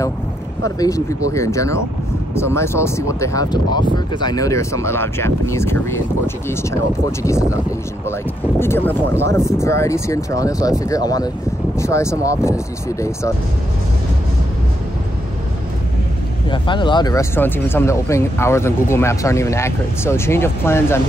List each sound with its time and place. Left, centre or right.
0.7 s speech: centre
8.5 s speech: centre
16.4 s speech: centre